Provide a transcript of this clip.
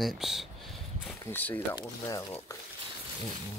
Can you see that one there, look?